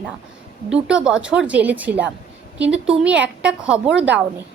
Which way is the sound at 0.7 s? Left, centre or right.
Centre.